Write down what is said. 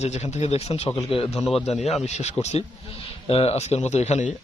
যে যেখান থেকে দেখছেন সকলকে ধন্যবাদ জানিয়ে আমি শেষ করছি আজকের মতো এখানেই।